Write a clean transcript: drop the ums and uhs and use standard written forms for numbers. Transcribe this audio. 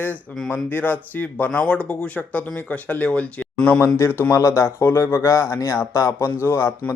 मंदिराची बनावट बघू शकता तुम्ही कशा लेवलची. पूर्ण मंदिर तुम्हाला दाखवलंय बघा. आणि आता आपण जो आतमध्ये.